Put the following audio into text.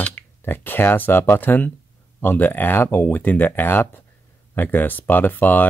The Kazaa button on the app or within the app, like a Spotify